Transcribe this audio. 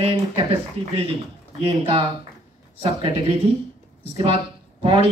And capacity building, ये इनका सब कैटेगरी थी। इसके बाद पौड़ी।